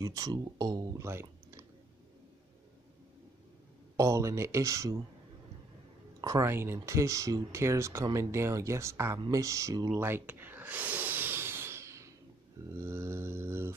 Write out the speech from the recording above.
You too old, like all in the issue, crying in tissue, tears coming down. Yes, I miss you, like.